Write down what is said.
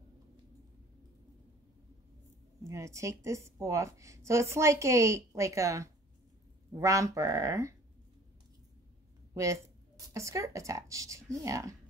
I'm going to take this off. So it's like a romper with a skirt attached. Yeah.